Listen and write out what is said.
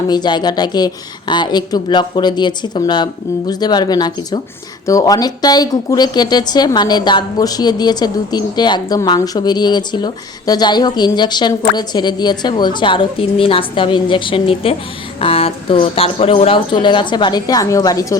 আমি এই জায়গাটাকে একটু ব্লক করে দিয়েছি, তোমরা বুঝতে পারবে না কিছু। তো অনেকটাই কুকুরে কেটেছে, মানে দাঁত বসিয়ে দিয়েছে দু তিনটে, একদম মাংস বেরিয়ে গেছিলো। তো যাই হোক, ইঞ্জেকশন করে ছেড়ে দিয়েছে, বলছে আরও 3 দিন আসতে হবে ইঞ্জেকশন নিতে। তো তারপরে ওরাও চলে গেছে বাড়িতে, আমিও বাড়ি চলে।